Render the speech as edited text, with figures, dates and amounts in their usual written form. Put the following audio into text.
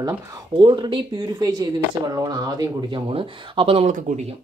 വെള്ളം already purify ചെയ്ത് വെച്ച വെള്ളമാണ് ആദ്യം കുടിക്കാൻ പോകുന്നത്. അപ്പോൾ നമ്മൾക്ക് കുടിക്കാം.